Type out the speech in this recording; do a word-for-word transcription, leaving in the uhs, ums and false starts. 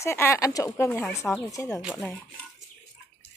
Sẽ à, ăn trộm cơm nhà hàng xóm thì chết rồi bọn này.